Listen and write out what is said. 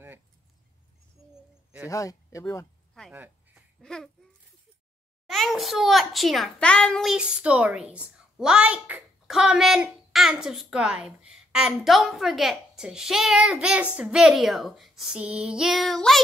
Say hi, everyone. Hi. Thanks for watching our family stories. Like, comment, and subscribe. And don't forget to share this video. See you later.